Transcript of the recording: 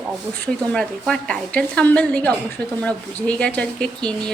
অবশ্যই তোমরা দেখো। আর টাইটেল থাম্বনেল দেখে অবশ্যই তোমরা বুঝেই গেছো আজকে কী নিয়ে।